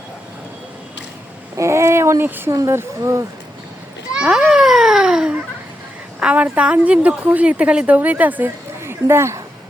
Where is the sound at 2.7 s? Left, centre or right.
Right.